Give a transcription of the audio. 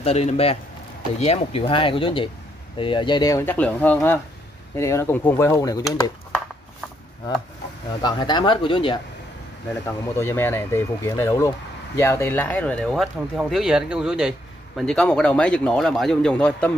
TD53 thì giá 1,2 triệu cô chú anh chị. Thì dây đeo nó chất lượng hơn ha. Dây đeo nó cùng khuôn với hu này cô chú anh chị. Đó. Còn 28 hết cô chú anh chị ạ. Đây là cần của mô tô Yamaha này thì phụ kiện đầy đủ luôn. Dao tay lái rồi đầy đủ hết, không thiếu gì hết cô chú anh chị. Mình chỉ có một cái đầu máy giật nổ là bỏ vô mình dùng thôi. Tâm.